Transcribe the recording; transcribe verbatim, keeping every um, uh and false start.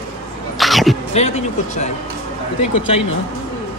Try natin yung kuchay. Ito yung kuchay, no?